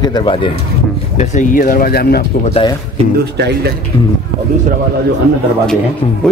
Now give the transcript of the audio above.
के दरवाजे हैं, जैसे ये दरवाजा हमने आपको बताया हिंदू स्टाइल का है, और दूसरा वाला जो अन्य दरवाजे हैं वो।